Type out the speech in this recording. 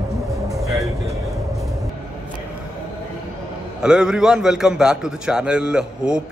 Hello everyone, welcome back to the channel. Hope